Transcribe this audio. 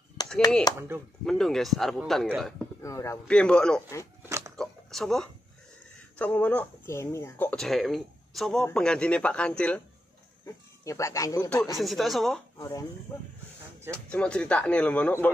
Srengenge. Mendung. Mendung, guys, arep udan gitu. Ora. Piye, Mbok No? Kok sapa? Sapa mono? Jemi lah. Kok Jemi? Sapa penggantine Pak Kancil? Ya Pak Kancil. Untuk sing sitoke sapa? Ora. Sing mau critakne lho, Mbok No. Mbok.